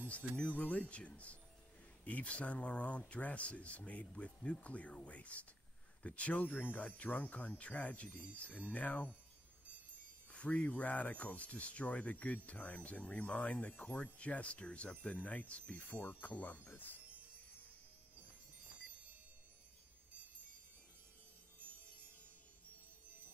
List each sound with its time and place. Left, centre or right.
0.4 s speech: left
10.3 s speech: left